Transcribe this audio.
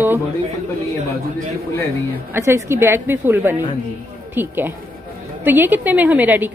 Body full बनी है, बाजू भी इसकी फुल हैवी है। अच्छा, इसकी बैक भी फुल बनी। हाँ जी। ठीक है, तो ये कितने में हमें रेडी?